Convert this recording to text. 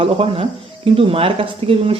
ভালো হয় না, কিন্তু মায়ের কাছ থেকে কোনো।